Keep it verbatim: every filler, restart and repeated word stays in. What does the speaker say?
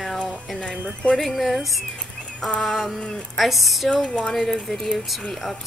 Now, and I'm recording this. Um, I still wanted a video to be up.